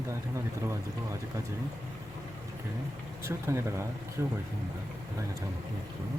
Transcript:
다는 생각이 들어가지고 아직까지 이렇게 치우통에다가 키우고 있습니다. 고양이가 잘 먹고 있죠.